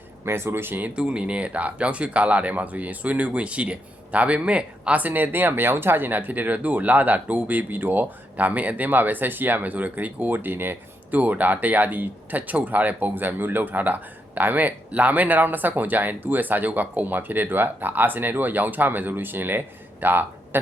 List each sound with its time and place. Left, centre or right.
0.3 s speech: right
0.9 s speech: centre; by 20.6 s right